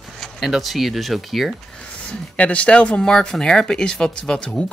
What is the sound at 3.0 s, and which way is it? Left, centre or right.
Speech, centre.